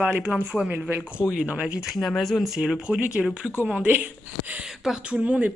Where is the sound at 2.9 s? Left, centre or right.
Centre.